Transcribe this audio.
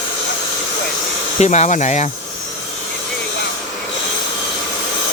พี่มาวันไหนอ่ะ